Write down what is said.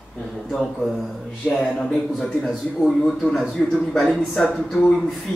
Donc j'ai nandaki kozwa te, nazwi oyo to nazwi oyo to mibale, misato to une fille.